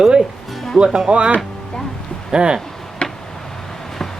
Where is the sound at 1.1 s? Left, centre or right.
Right.